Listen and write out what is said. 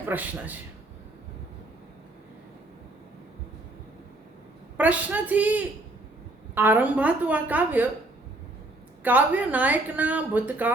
પ્રશ્ન છે. પ્રશ્નથી આરંભાતું આ કાવ્ય કાવ્ય નાયકના ભૂતકાળ.